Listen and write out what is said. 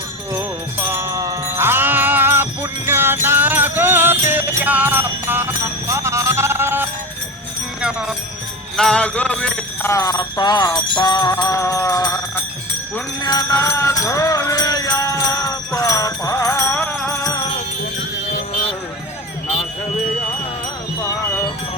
सोपा. आ पुण्य नागवे या पापा, पुण्य नागवे या पापा. पुण्य नागवे या पापा, पुण्य नागवे या पापा.